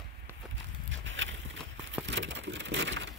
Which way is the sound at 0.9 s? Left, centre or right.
Right.